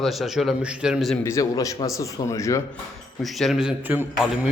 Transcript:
Arkadaşlar, şöyle müşterimizin bize ulaşması sonucu müşterimizin tüm alüminyum